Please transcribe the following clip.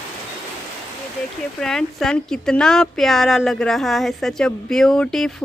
ये देखिए फ्रेंड्स, सन कितना प्यारा लग रहा है, सच अ ब्यूटीफुल।